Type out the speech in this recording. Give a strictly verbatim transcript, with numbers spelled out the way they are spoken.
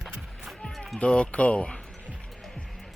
Dookoła.